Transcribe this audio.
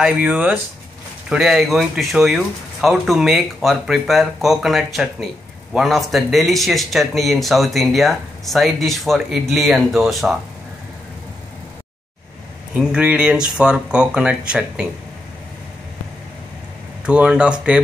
Hi viewers, today I am going to show you how to make or prepare coconut chutney, one of the delicious chutney in South India, side dish for idli and dosa. Ingredients for coconut chutney: 2.5